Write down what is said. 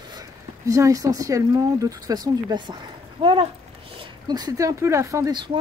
Vient essentiellement de toute façon du bassin. Voilà. Donc c'était un peu la fin des soins.